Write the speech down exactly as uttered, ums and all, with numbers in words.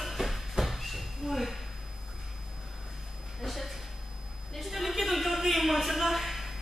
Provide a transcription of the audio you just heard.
Ой. Значит, Налегке там толкаем мастер, да?